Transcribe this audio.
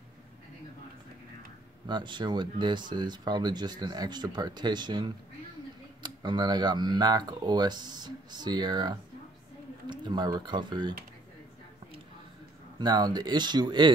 Not sure what this is, probably just an extra partition. And then I got Mac OS Sierra in my recovery. Now the issue